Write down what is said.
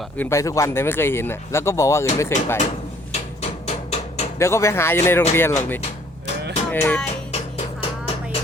อื่นไปทุกวันแต่ไม่เคยเห็นอ่ะ แล้วก็บอกว่าอื่นไม่เคยไป เดี๋ยวก็ไปหาอยู่ในโรงเรียนหรอกนี่ เออ ไปสิคะไป